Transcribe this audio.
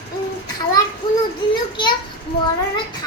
খাবার কোনো দিনও কেউ বড়রা।